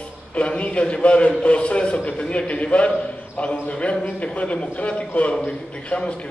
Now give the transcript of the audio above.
Planillas, llevar el proceso que tenía que llevar a donde realmente fue democrático, a donde dejamos que